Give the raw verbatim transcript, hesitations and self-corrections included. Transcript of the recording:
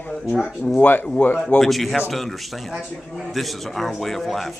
What what what would But you have to understand, this is our way of life.